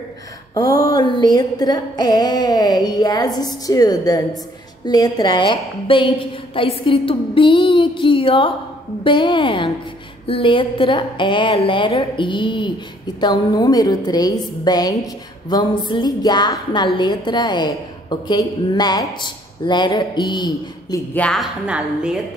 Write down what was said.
Oh, letra E. Yes, students. Letra E, bank. Tá escrito bem aqui, ó. Bank. Letra E, letter E. Então, número 3, bank. Vamos ligar na letra E, ok? Match, letter E. Ligar na letra.